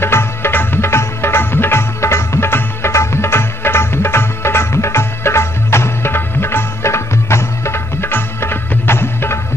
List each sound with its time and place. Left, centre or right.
0.0 s music: left